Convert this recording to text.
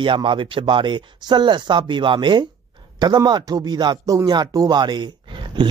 ရမှာပဲဖြစ်ပါတယ်။ဆက်လက်စားပေးပါမယ်။ဒသမထိုးပြီးသား3ညတိုးပါတယ်။